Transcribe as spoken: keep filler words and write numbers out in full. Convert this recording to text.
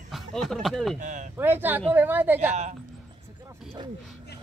Oh, terus sekali. Weh, Cak, kau memang ada, Cak.